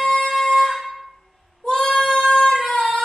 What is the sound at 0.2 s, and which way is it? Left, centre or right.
Air horn, centre.